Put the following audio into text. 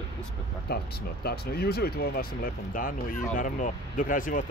Uspeh. Tako. Tačno, tačno. I uživajte u ovom vašem lepom danu i naravno do kraja života.